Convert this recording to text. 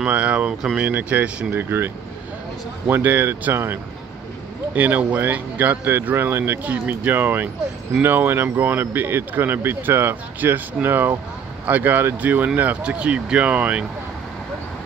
My album, Communication Degree. One day at a time. In a way, got the adrenaline to keep me going. Knowing it's gonna be tough. Just know I gotta do enough to keep going.